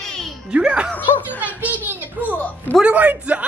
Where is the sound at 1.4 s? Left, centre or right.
Right.